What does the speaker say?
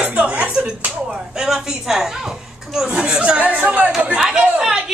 No, answer the door. Man, my feet tied. Come on, sister. Hey, somebody go get the door.